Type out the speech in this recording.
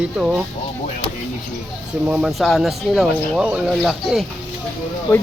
Dito oh. Si mga mansanas nila, oh. Wow, ang lalaki. Pwede.